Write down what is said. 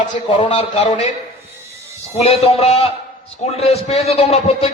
আছে করোনার কারণে। স্কুলে তোমরা স্কুল ড্রেস পেয়েছো তোমরা প্রত্যেক।